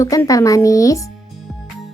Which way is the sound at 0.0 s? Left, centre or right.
Centre.